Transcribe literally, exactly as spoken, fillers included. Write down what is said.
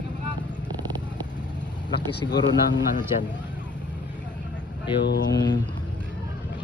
Laki siguro ng ano dyan. Yung.